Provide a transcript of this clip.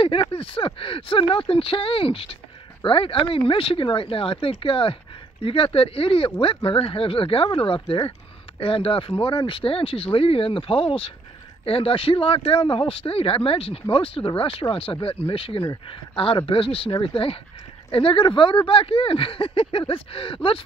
You know, so nothing changed, right? I mean, Michigan right now, I think you got that idiot Whitmer as a governor up there. And from what I understand, she's leading in the polls. And she locked down the whole state. I imagine most of the restaurants, I bet, in Michigan are out of business and everything. And they're going to vote her back in. Let's